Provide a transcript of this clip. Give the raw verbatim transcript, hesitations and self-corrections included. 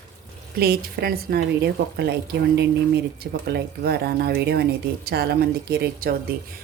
Please friends, నా వీడియోకి ఒక్క లైక్ ఇవ్వండి. మీరు ఇచ్చే ఒక లైక్ ద్వారా నా వీడియో అనేది చాలామందికి రీచ్ అవుద్ది.